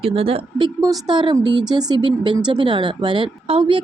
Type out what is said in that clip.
Big boss താരം DJ Sibin ബെഞ്ചമിനാണ് വരൻ. ഭവ്യ.